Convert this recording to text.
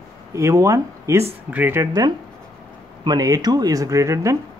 A1 is greater than, মানে A2 is greater than.